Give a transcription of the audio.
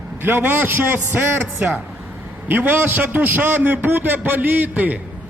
Для вашого серця, і ваша душа не буде боліти.